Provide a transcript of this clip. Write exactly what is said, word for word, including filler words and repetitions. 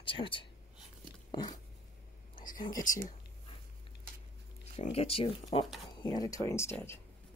Watch out. Oh, he's gonna get you. He's gonna get you. Oh, he got a toy instead.